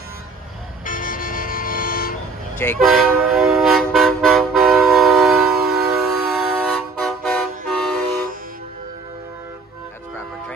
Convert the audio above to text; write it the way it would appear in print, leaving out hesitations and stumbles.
Jake, Jake. That's proper train.